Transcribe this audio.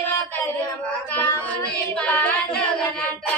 కదిరిన మోకాముని పండుగనంట.